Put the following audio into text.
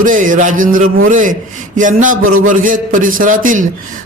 राजेंद्र मोरे यांना बरोबर घेत परिसरातील.